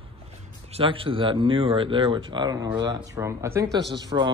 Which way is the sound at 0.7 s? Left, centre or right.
Centre.